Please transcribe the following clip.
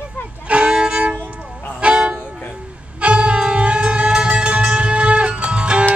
Oh, okay.